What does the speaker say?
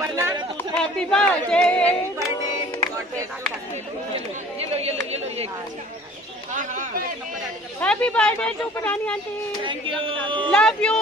Happy birthday. Happy birthday to Punani aunty. Thank you. Love you.